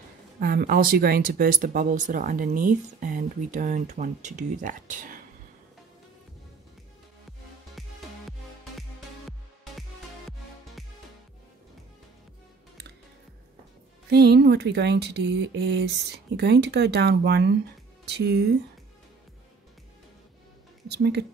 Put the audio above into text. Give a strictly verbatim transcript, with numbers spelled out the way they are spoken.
Um, else you're going to burst the bubbles that are underneath, and we don't want to do that. Then what we're going to do is you're going to go down one, two, let's make it